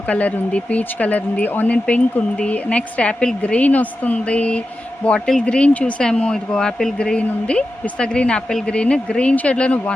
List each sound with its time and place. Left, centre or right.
0.1 s speech: centre